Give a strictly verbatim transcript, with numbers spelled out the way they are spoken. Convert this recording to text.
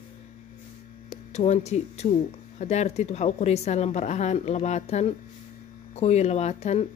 Twenty two. Haddaa rabtid waxaa u qoreysaa lambar ahaan labaatan, koo iyo labaatan.